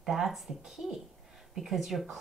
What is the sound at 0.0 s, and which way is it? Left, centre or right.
Speech, centre.